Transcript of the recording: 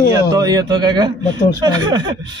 Iya to, iya to, Kaka? Betul sekali.